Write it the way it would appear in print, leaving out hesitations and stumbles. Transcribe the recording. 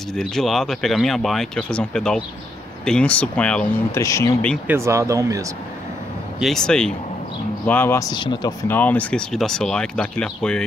Dele de lado, vai pegar minha bike, vai fazer um pedal tenso com ela, um trechinho bem pesado ao mesmo. E é isso aí. Vá assistindo até o final, não esqueça de dar seu like, dar aquele apoio aí.